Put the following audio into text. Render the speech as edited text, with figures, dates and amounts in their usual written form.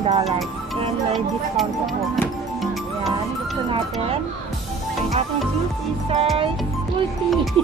And may discount po. Ayan, buksan natin. Ang ating shoes is size 40.